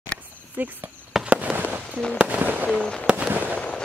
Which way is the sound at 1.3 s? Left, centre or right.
Right.